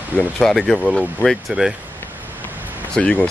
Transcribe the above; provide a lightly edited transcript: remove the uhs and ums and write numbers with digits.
We're gonna try to give her a little break today, so you're gonna